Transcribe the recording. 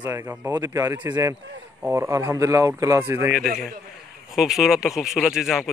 आएगा। बहुत ही प्यारी चीज़ें हैं और अल्हम्दुलिल्लाह आउट क्लास चीज़ें। ये देखें, खूबसूरत तो खूबसूरत चीज़ें आपको।